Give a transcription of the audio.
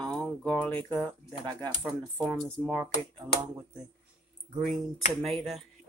My own garlic up that I got from the farmer's market along with the green tomato.